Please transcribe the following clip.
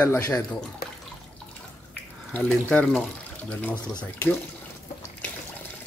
L'aceto all'interno del nostro secchio.